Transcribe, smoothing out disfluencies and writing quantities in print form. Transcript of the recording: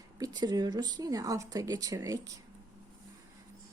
Bitiriyoruz. Yine altta geçerek.